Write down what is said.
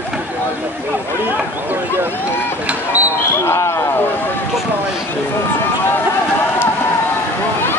Ah.